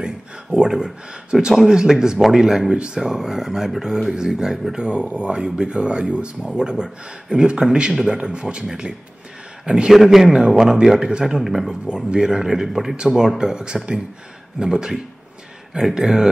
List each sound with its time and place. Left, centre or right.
0.0 s a man's voice: centre
11.2 s speech: centre